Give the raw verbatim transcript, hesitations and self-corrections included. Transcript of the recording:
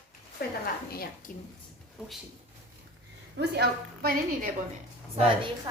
ไปตลาดเนี่ยอยากกินลูกชิ้นรู้สิเอาไปในนี่เลยบ่แม่ สวัสดีค่ะ